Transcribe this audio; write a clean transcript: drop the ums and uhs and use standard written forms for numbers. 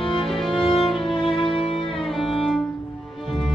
(no speech)